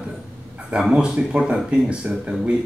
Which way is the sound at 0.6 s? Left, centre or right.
Centre.